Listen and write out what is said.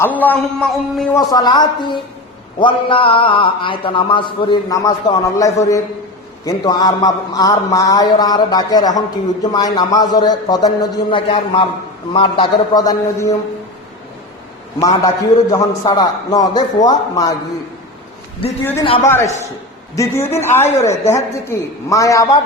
আল্লাহুম্মা উম্মি ওয়া সালাতি। ও আল্লাহ, আঁই তো নামাজ ফরির, নামাজ তো অনল্লাই ফরির, কিন্তু আঁর মা আইয়রে আঁরে ডাকের, এহন কি গইজ্জুম, আঁই নামাজরে প্রাধান্য দিয়ুম নাকি আঁর মার ডাকরে প্রাধান্য দিয়ুম? মা ডাকিয়রে যহন সাড়া ন দে ফোয়া, মা গিয়ে। দ্বিতীয় দিন আবার আইস্যে। দ্বিতীয় দিন আইয়রে দেহের যে কি, মায়ে আবার